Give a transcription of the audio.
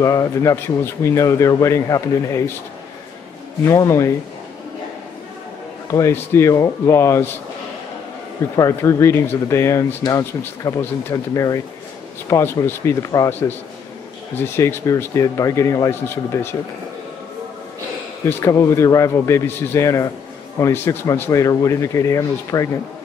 The nuptials, we know their wedding happened in haste. Normally, ecclesiastical laws require 3 readings of the banns, announcements of the couple's intent to marry. It's possible to speed the process, as the Shakespeares did, by getting a license for the bishop. This, coupled with the arrival of baby Susanna only 6 months later, would indicate Anne was pregnant.